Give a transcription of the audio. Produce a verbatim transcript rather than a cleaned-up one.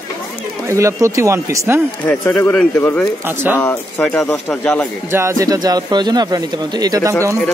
এগুলা প্রতি one piece না? হ্যাঁ, ছয়টা করে নিতে পারবে। আচ্ছা, ছয়টা দশটা যা লাগে, যা যেটা যার প্রয়োজন আপনারা নিতে পারেন। তো এটার দাম কেমন? এটা।